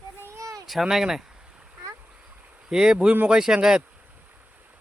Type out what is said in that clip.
छान आहे का नाही? हे भुईमुगाच्या शेंगा आहेत.